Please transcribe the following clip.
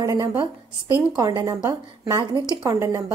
Quantum number, spin quantum number, magnetic quantum number.